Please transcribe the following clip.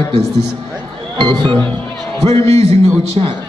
This little fella. Very amusing little chap.